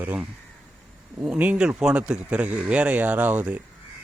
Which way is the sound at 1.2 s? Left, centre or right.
Right.